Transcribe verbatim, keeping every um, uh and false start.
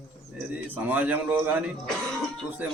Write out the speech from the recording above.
ఏది సమాజంలో కానీ చూస్తే.